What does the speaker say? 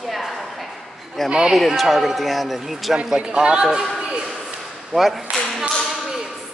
Yeah, okay. Yeah, Moby didn't target at the end, and he jumped like off it. What?